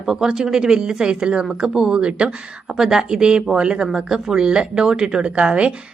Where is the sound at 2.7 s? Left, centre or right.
Centre.